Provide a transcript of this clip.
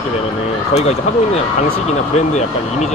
되면은 저희가 이제 하고 있는 방식이나 브랜드 약간 이미지.